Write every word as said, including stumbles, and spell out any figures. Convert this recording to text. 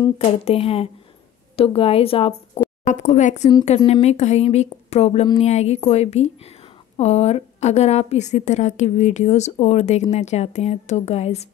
करते हैं। तो गाइस आपको आपको वैक्सिंग करने में कहीं भी प्रॉब्लम नहीं आएगी कोई भी। और अगर आप इसी तरह की वीडियोस और देखना चाहते हैं तो गाइस।